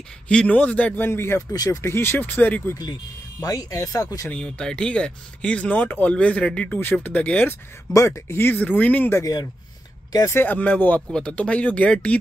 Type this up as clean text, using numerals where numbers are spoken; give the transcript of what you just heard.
He knows that when we have to shift, he shifts very quickly. भाई ऐसा कुछ नहीं होता है, ठीक है। He is not always ready to shift the gears, but he is ruining the gear. कैसे, अब मैं वो आपको बताता हूँ। भाई जो गियर टीथ